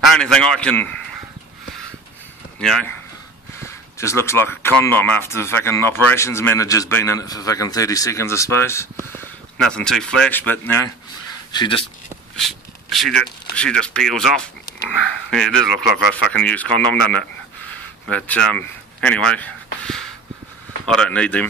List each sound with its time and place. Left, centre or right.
0.0 s speech: centre
2.6 s speech: centre
12.4 s a sound: centre
13.6 s speech: centre